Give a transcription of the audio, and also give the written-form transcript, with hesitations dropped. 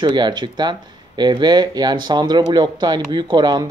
Gerçekten. Ve yani Sandra Bullock da hani büyük oranda.